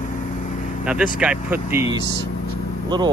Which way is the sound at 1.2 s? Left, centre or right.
Centre.